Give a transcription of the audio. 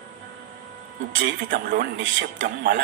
జీవితంలో నిశ్శబ్దం అలా.